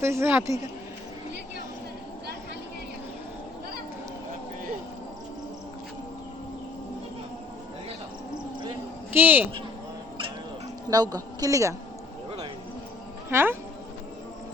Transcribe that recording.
হাতি। কি দাউগা কি লিগা? হ্যাঁ।